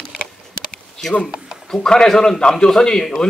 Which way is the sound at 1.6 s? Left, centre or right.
Centre.